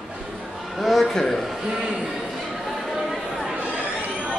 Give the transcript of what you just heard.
Okay.